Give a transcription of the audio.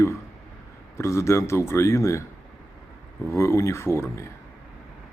Президента України в уніформі.